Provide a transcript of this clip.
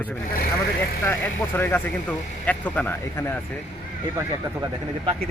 আমাদের একটা এক বছরের গাছে কিন্তু এক থোকা না, এখানে আছে এই পাশে একটা থোকা দেখেন, এই যে পাখি।